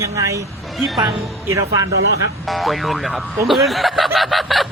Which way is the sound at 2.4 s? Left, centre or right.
Centre.